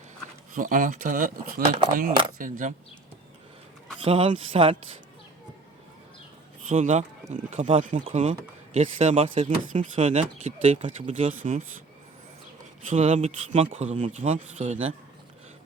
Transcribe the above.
Şu anahtarı şuraya koyayım, göstereceğim. Şu an sert. Şurada kapatma kolu. Geçte bahsetmiştim, şöyle kilitleyip açabiliyorsunuz. Şurada bir tutma kolumuz var şöyle.